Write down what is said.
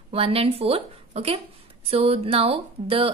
1 and 4. Okay, so now the